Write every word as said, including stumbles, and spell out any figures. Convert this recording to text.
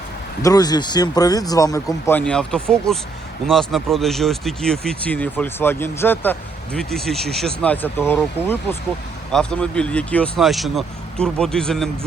Друзі, всім привіт! З вами компанія «Автофокус». У нас на продажі ось такий офіційний Volkswagen Jetta дві тисячі шістнадцятого року випуску. Автомобіль, який оснащено турбодизельним.